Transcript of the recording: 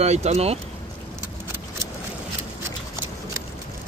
Right now.